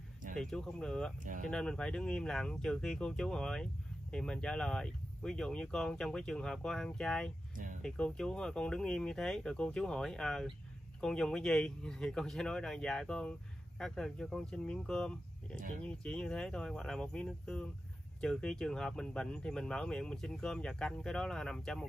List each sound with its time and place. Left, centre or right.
0.4 s speech: centre
1.2 s speech: right
1.5 s speech: centre
7.5 s a sound: right
7.8 s speech: centre